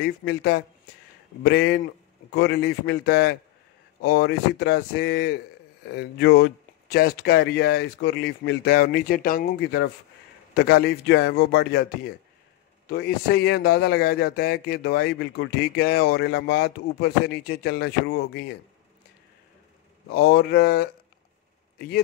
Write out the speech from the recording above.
Relief मिलता है, brain को रिलीफ मिलता है और इसी तरह से जो चेस्ट का एरिया है इसको रिलीफ मिलता है और नीचे टांगों की तरफ तकालीफ जो है वो बढ़ जाती हैं। तो इससे ये अंदाज़ा लगाया जाता है कि दवाई बिल्कुल ठीक है और अलामात ऊपर से नीचे चलना शुरू हो गई हैं। और ये।